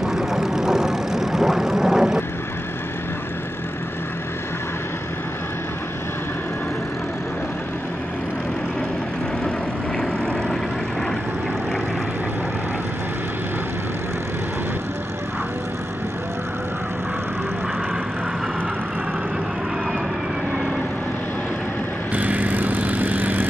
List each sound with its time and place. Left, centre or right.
0.0 s vehicle: centre
9.9 s vehicle: centre
22.1 s vehicle: right